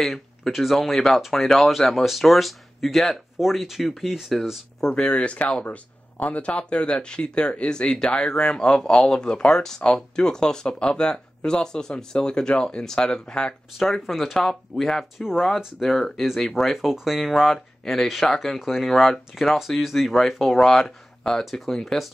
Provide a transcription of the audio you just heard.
which is only about $20 at most stores, you get 42 pieces for various calibers. On the top there, that sheet there is a diagram of all of the parts. I'll do a close-up of that. There's also some silica gel inside of the pack. Starting from the top, we have two rods. There is a rifle cleaning rod and a shotgun cleaning rod. You can also use the rifle rod to clean pistols.